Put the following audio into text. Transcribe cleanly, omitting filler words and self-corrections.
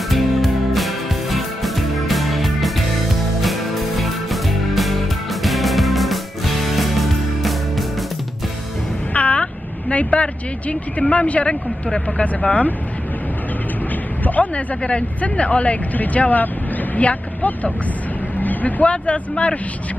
A najbardziej dzięki tym małym ziarenkom, które pokazywałam, bo one zawierają cenny olej, który działa jak botoks. Wygładza zmarszczki.